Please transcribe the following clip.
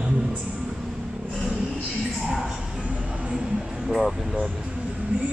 Grabe, lalim.